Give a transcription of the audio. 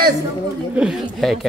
Es que